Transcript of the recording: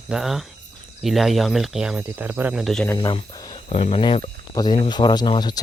ইলা ইয়াউমিল কিয়ামাতি, তারপর আপনার দুজনের নাম, মানে প্রতিদিন ফরজ নামাজ হচ্ছে।